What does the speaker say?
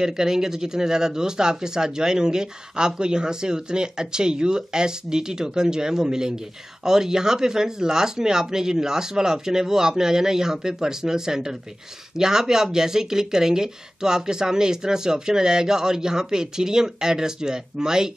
करेंगे तो जितने ज़्यादा दोस्त आपके साथ ज्वाइन होंगे आपको यहाँ से उतने अच्छे USDT token जो हैं वो मिलेंगे। और यहाँ पे फ्रेंड्स लास्ट में आपने जो लास्ट वाला ऑप्शन है वो आपने आ जाना है यहाँ पे पर्सनल सेंटर पे। यहाँ पे आप जैसे ही क्लिक करेंगे तो आपके सामने इस तरह से ऑप्शन आ जाएगा और यहाँ पे इथेरियम एड्रेस जो है माई।